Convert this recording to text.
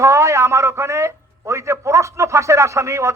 হয় আমার ওখানে ওই যে প্রশ্ন ফাঁসের আসামি।